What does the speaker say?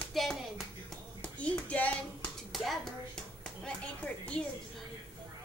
Eden and Eden together. I'm gonna anchor Eden to be.